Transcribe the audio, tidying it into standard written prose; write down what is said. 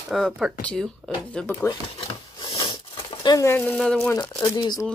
Part 2 of the booklet. And then another one of these.